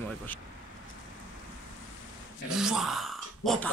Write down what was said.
Опа!